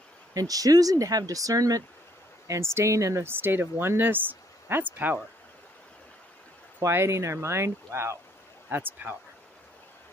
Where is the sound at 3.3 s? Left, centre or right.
Right.